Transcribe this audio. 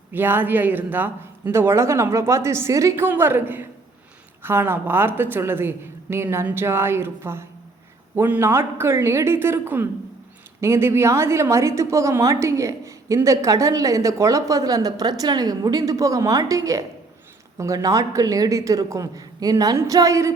வியாதியாக இருந்தால் இந்த உலகம் நம்மளை பார்த்து சிரிக்கும் பாருங்க. ஆனால் வார்த்தை சொல்லுது, நீ நன்றாக இருப்பாய், உன் நாட்கள் நீடித்திருக்கும். நீங்கள் இந்த வியாதியில் மரித்து போக மாட்டீங்க. இந்த கடனில், இந்த குழப்பத்தில், அந்த பிரச்சனை நீங்கள் முடிந்து போக மாட்டீங்க. உங்கள் நாட்கள் நீடித்திருக்கும், நீ நன்றாக.